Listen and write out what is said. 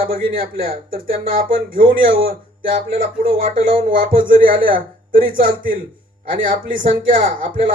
भगिनी आपल्या, तर त्यांना आपण घेऊन यावं. त्या आपल्याला पुढं वाट लावून वापस जरी आल्या तरी चालतील आणि आपली संख्या आपल्याला.